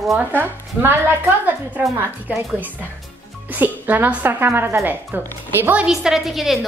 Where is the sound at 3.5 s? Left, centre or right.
Right.